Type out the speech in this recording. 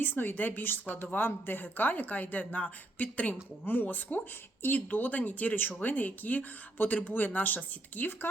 Звісно, йде більш складова ДГК, яка йде на підтримку мозку, і додані ті речовини, які потребує наша сітківка.